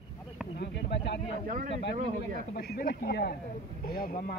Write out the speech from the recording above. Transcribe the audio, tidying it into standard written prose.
Wicket बचा दिया, उसका बैट में नहीं लग रहा तो बचबे न किया। भैया।